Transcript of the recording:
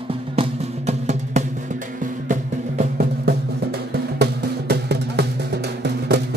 (no speech)